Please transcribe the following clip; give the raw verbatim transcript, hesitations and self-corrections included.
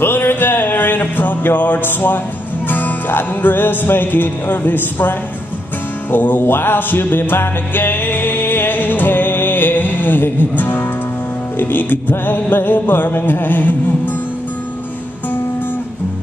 Put her there in a front yard swing, cotton dress, make it early spring. For a while she'll be mine again. If you could paint me Birmingham.